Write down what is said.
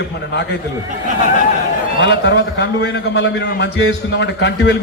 చెప్పమని నాకైతే తెలియదు. మళ్ళీ తర్వాత కళ్ళు పోయినాక మళ్ళీ మీరు మంచిగా చేసుకుందామంటే కంటి వెలుగు.